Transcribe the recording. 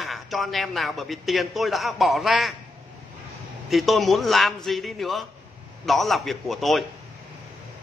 Cho anh em nào, bởi vì tiền tôi đã bỏ ra thì tôi muốn làm gì đi nữa, đó là việc của tôi.